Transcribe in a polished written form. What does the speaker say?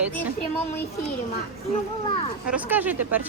Ти в прямому ефірі, ма. Ну, була. Розкажи тепер.